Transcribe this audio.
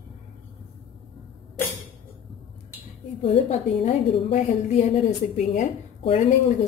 இப்போ வந்து பார்த்தீங்கன்னா இது ரொம்ப ஹெல்த்தியான ரெசிபிங்க. குழந்தைங்களுக்கு.